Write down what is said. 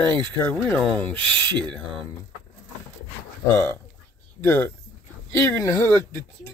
Things, cause we don't own shit, homie. Even the hood,